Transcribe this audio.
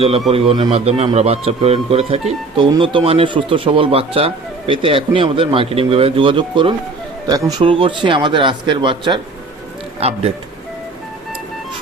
জেলা পরিবহনের মাধ্যমে আমরা বাচ্চা প্রেরণ করে থাকি। তো উন্নত মানের সুস্থ সবল বাচ্চা পেতে এখনই আমাদের মার্কেটিং বিভাগে যোগাযোগ করুন। তো এখন শুরু করছি আমাদের আজকের বাচ্চার আপডেট।